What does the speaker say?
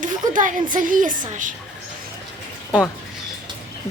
Диви, куди він заліз аж. О.